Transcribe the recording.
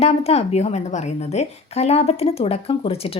രണ്ടാമത്തെ അഭ്യൂഹം എന്ന് പറയുന്നത് കലാപത്തിന് തുടക്കം കുറിച്ചിട്ടുള്ള